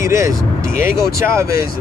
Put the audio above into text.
This Diego Chaves.